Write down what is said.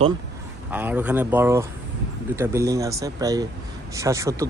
আর ওখানে বড় দুটা বিল্ডিং আছে, প্রায় 60-70।